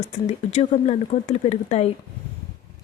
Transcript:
వస్తుంది. ఉద్యోగంలో అనుకూలతలు పెరుగుతాయి.